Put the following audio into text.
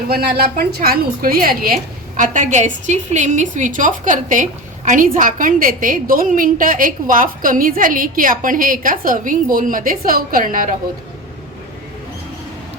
कालवणाला पण छान उकळी आली आहे. आता गॅसची फ्लेम मी स्विच ऑफ करते आणि झाकण देते. 2 मिनटं एक वाफ कमी झाली की आपण हे एका सर्विंग बोलमध्ये सर्व करणार आहोत.